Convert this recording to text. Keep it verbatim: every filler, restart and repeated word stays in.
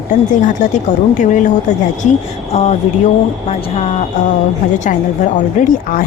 जे घातलं ते करून ठेवलेलं होतं, ज्याची व्हिडिओ माझ्या माझ्या चॅनलवर ऑलरेडी आहे.